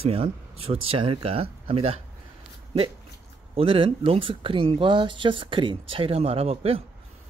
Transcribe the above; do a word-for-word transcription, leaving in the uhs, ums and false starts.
좋지 않을까 합니다. 네, 오늘은 롱 스크린과 숏 스크린 차이를 한번 알아봤고요.